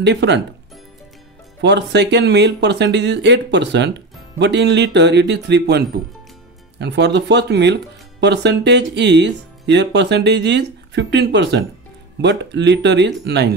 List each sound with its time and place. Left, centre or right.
0.0 s speech: right
1.6 s speech: right